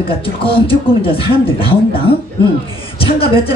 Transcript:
그러니까 조금 조금 이제 사람들 나온다. 응. 창가 몇 절.